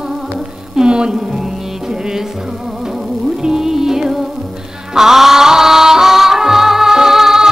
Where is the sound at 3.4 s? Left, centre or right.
Centre.